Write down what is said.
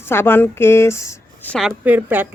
সাবান কেস, সার্ফের।